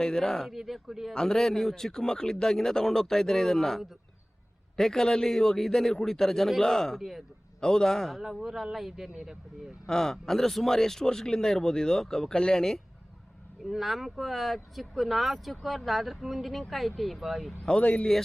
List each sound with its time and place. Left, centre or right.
0.0 s speech: centre
0.5 s speech: centre
1.1 s speech: centre
7.6 s speech: centre
8.2 s speech: centre
9.8 s speech: centre
13.7 s speech: centre
17.7 s a man's voice: centre